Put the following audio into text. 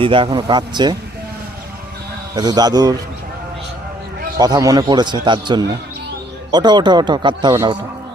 দিদা এখনো কাঁদছে, এত দাদুর কথা মনে পড়েছে তার জন্য। ওঠো ওঠো ওঠো, কাঁদতে হবে না, ওঠো।